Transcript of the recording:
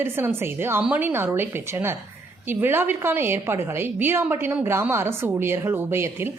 தரிசனம் செய்து அம்மனின் அருளை பெற்றனர். இவ்விழாவிற்கான ஏற்பாடுகளை வீராம்பட்டினம் கிராம அரசு ஊழியர்கள் உபயத்தில்